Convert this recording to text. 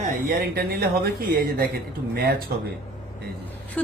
হ্যাঁ, ইয়ারিংটা নিলে হবে কি, এই যে দেখেন একটু ম্যাচ হবে, এই যে।